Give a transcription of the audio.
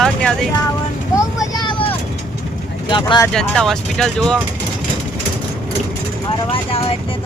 આવે કે નહીં આવતી? બહુ મજા આવે. તો આપણા જનતા હોસ્પિટલ જુઓ. ફરવા જાવ એટલે.